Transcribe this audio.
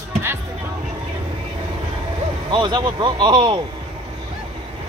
Oh, is that what broke? Oh.